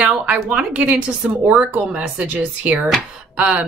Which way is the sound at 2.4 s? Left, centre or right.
Centre.